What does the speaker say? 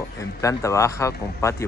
En planta baja con patio.